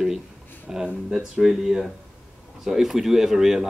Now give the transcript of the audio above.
And that's really, so if we do ever realize.